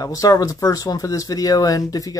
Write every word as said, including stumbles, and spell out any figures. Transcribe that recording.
Uh, we'll start with the first one for this video, and if you